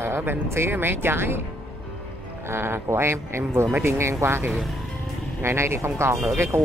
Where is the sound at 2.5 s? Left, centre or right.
Right.